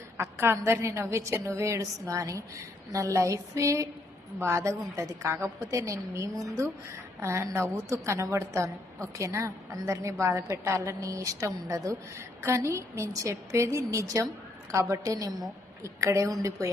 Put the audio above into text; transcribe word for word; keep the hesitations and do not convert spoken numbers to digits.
అక్క అందరినీ నవ్వించే నువ్వే ఏడుస్తున్నావు అని. నా లైఫే బాధగా ఉంటుంది. కాకపోతే నేను మీ ముందు నవ్వుతూ కనబడతాను, ఓకేనా? అందరినీ బాధ పెట్టాలని ఇష్టం ఉండదు, కానీ నేను చెప్పేది నిజం కాబట్టే నేను ఇక్కడే ఉండిపోయాను.